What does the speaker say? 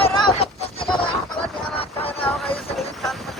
राव, एकटाच निघाला, आम्हाला न्यायला काय नाही, हे सगळी खान.